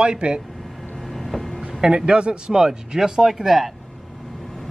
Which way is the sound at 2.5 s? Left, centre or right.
Centre.